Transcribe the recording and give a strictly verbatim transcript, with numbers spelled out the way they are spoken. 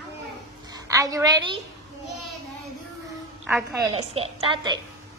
Are you ready? Yes, I do. Okay, let's get started.